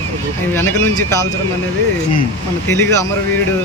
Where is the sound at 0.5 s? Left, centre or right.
Centre.